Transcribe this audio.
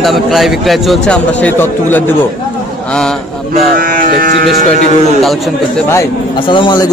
দামে ক্রয় বিক্রয় চলছে, আমরা সেই তথ্যগুলো দেব। আমরা দেখছি বেশ কয়েকটি গরু কালেকশন করছে। ভাই আসসালামু আলাইকুম।